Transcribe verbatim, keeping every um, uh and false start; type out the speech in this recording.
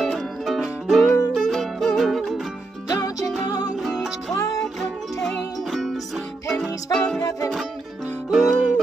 Ooh, ooh, don't you know each card contains pennies from heaven? Ooh.